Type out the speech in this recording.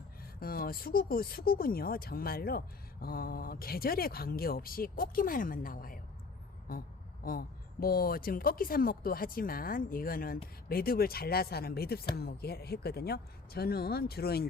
수국은요 정말로 계절에 관계없이 꽂기만 하면 나와요. 뭐 지금 꺾기 삽목도 하지만 이거는 매듭을 잘라서 하는 매듭 삽목이 했거든요. 저는 주로.